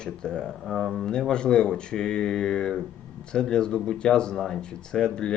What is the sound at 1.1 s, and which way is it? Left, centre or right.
Speech, centre.